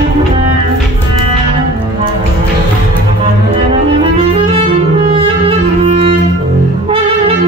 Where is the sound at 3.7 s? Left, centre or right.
Centre.